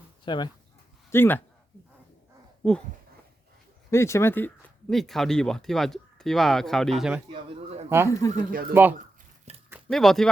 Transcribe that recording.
ใช่ไหม จริงนะ อู้ นี่ใช่ไหมที่นี่ข่าวดีบ่ที่ว่าข่าวดีใช่ไหม ฮะ บอก นี่บอกที่ว่า